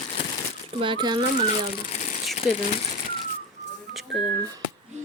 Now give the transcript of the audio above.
Berke'den bana geldi. Teşekkür ederim. Teşekkür ederim.